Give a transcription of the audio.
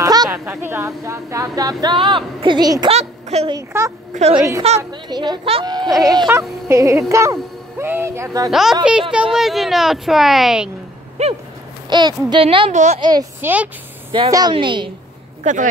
Stop, stop, stop, stop, stop. Cookie cock, cookie cock, cookie cock, cookie cock, cookie cock, cookie cock. Northeast Original Train. The number is 670.